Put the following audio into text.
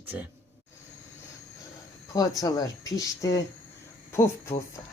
Poğaçalar pişti. Puf puf.